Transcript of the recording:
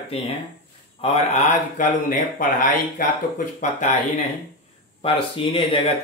हैं और आजकल उन्हें पढ़ाई का तो कुछ पता ही नहीं, पर सीने जगत।